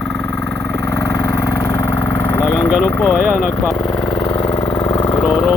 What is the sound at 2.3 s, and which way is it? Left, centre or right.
Speech, centre.